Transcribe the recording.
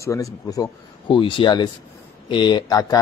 Incluso judiciales. Acá.